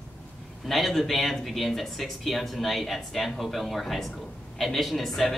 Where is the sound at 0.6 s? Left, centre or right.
Centre.